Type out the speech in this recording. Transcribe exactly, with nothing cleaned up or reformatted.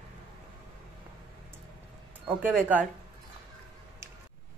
Okay बेकार।